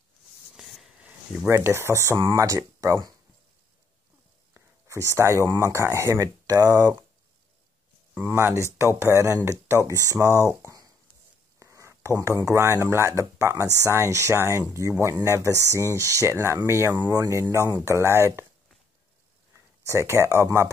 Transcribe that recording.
You ready for some magic, bro? Freestyle, man can't hear me, dog. Man is doper than the dope you smoke. Pump and grind, I'm like the Batman sign shine. You ain't never seen shit like me, I'm running on glide. Take care of my